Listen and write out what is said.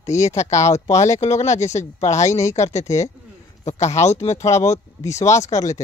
तो ये था कहावत। पहले के लोग ना जैसे पढ़ाई नहीं करते थे तो कहावत में थोड़ा बहुत विश्वास कर लेते।